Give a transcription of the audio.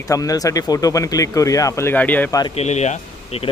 थंबनेलसाठी photo पण click करूया. आपली गाडी आहे पार्क केलेली आहे इकडे.